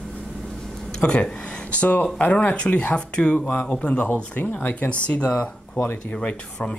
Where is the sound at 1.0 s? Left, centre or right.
Centre.